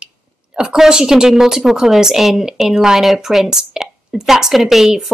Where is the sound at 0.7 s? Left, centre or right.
Centre.